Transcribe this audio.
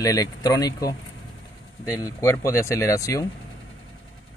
Electrónico del cuerpo de aceleración.